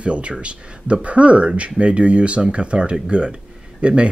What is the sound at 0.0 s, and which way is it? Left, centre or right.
Speech, right.